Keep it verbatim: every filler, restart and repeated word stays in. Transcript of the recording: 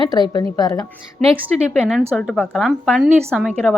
Try பண்ணி பாருங்கள். Next tip என்னன்னு சொல்லிட்டு பார்க்கலாம். பன்னீர் சமைக்கிற.